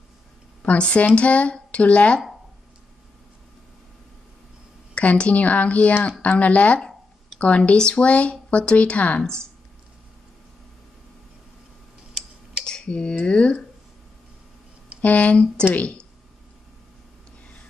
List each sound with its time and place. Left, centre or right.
0.6 s speech: left
4.9 s speech: left
9.2 s speech: centre
12.6 s computer keyboard: centre
13.2 s speech: left
15.0 s speech: left
15.7 s speech: left